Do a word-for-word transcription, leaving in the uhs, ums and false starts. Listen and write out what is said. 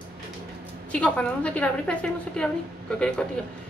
Chicos, cuando no se quiere abrir, parece que no se quiere abrir. ¿Qué queréis que os diga?